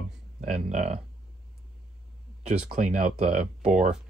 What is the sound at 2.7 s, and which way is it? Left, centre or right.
Speech, right.